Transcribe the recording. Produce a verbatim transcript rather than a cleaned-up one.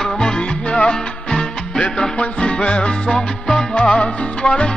Armonía, le trajo en su verso toda su alegría.